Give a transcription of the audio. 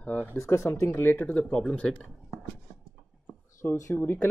Discuss something related to the problem set. So if you recollect